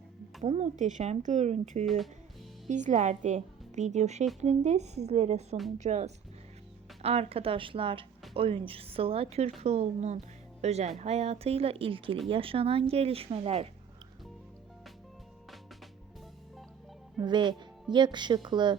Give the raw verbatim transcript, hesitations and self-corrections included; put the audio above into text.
Bu muhteşem görüntüyü bizler de video şeklinde sizlere sunacağız. Arkadaşlar, oyuncu Sıla Türkoğlu'nun özel hayatıyla ilgili yaşanan gelişmeler ve yakışıklı.